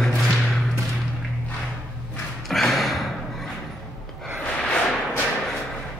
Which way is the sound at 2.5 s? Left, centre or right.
Centre.